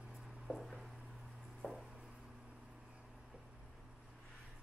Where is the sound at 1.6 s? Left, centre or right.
Left.